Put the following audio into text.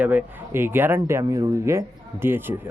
যাবে, এই গ্যারান্টি আমি রুগীকে দিয়েছি।